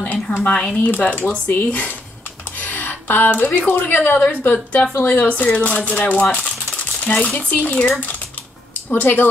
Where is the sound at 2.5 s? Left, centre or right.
Left.